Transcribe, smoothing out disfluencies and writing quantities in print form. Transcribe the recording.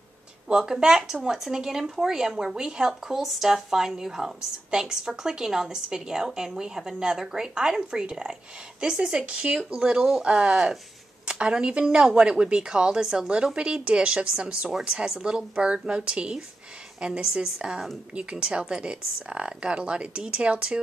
Welcome back to Once and Again Emporium, where we help cool stuff find new homes. Thanks for clicking on this video, and we have another great item for you today. This is a cute little, I don't even know what it would be called. It's a little bitty dish of some sorts, has a little bird motif, and this is, you can tell that it's got a lot of detail to